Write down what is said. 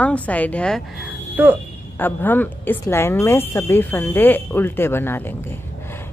Side है, तो अब हम इस लाइन में सभी फंदे उल्टे बना लेंगे।